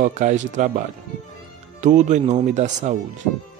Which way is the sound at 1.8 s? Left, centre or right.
Right.